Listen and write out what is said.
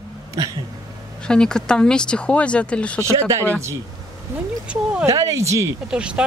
Что они как-то там вместе ходят или что-то такое. Ще Далі йди. Ну ничего. Далі йди. Это ж.